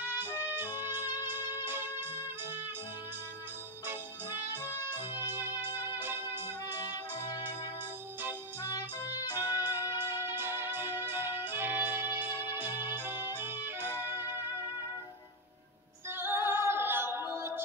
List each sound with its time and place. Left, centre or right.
0.0 s music: right
5.1 s music: right
6.8 s music: left
8.6 s music: left
9.4 s music: right
16.1 s female singing: right